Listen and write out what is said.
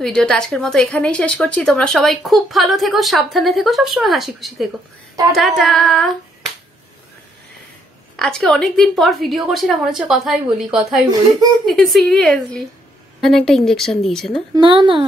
ভিডিওটা আজকের মতো এখানেই শেষ করছি। তোমরা সবাই খুব ভালো থেকো, সাবধানে থেকো, সবসময় হাসি খুশি থেকো। টাটা। আজকে অনেকদিন পর ভিডিও করছি না, মনে হচ্ছে কথাই বলি কথাই বলি, সিরিয়াসলি। এখানে একটা ইনজেকশন দিয়েছে না? না না।